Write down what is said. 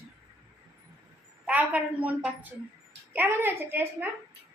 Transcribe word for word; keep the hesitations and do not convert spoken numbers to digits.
তাও কারণ মন পাচ্ছে না। কেমন হয়েছে টেস্ট মা?